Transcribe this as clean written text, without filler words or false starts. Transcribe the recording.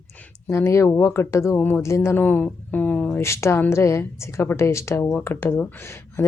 ನನಗೆ ಹೂವು ಕಟ್ಟೋದು ಮೊದಲಿಂದನೂ ಇಷ್ಟ, ಅಂದರೆ ಸಿಕ್ಕಾಪಟ್ಟೆ ಇಷ್ಟ ಹೂವು ಕಟ್ಟೋದು. ಅಂದರೆ.